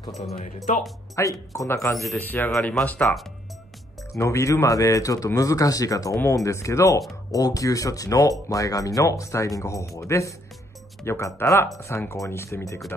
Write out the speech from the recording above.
整えると、はい、こんな感じで仕上がりました。伸びるまでちょっと難しいかと思うんですけど、応急処置の前髪のスタイリング方法です。よかったら参考にしてみてください。